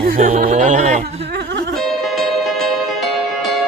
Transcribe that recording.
โอ้โห